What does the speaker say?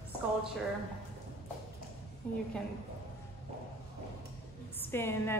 Sculpture. You can spin.